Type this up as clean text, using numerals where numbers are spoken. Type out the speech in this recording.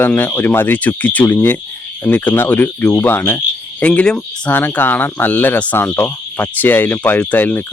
തന്നെ ഒരുമാതിരി ചുക്കി ചുളിഞ്ഞ് നിൽക്കുന്ന ഒരു രൂപമാണ്. എങ്കിലും സാധനം കാണാൻ നല്ല രസമാണ് കേട്ടോ. പച്ചയായാലും പഴുത്തായാലും.